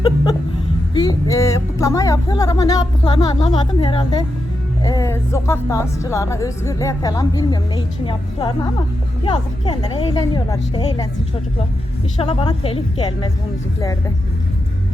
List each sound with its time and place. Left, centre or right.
0.9 s speech: centre
12.2 s speech: centre